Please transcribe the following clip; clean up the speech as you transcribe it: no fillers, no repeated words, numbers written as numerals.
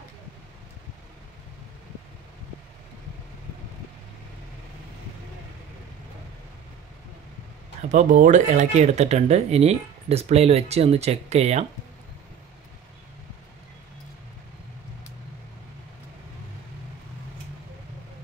അപ്പോൾ ബോർഡ് ഇളക്കിയെടുത്തിട്ടുണ്ട്. ഇനി ഡിസ്പ്ലേയിൽ വെച്ച് ഒന്ന് ചെക്ക് ചെയ്യാം.